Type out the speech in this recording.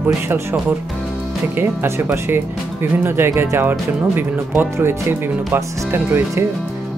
বরিশাল শহর থেকে আশেপাশে বিভিন্ন জায়গায় যাওয়ার জন্য বিভিন্ন পথ রয়েছে, বিভিন্ন বাস স্ট্যান্ড রয়েছে।